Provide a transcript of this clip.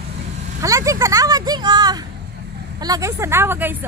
Hala, Jing, tanawa, Jing, oh. Hala, guys, tanawa, guys.